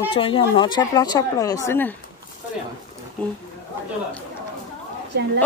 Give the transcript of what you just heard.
Cho nó chắp lá chắp lờ xí nè.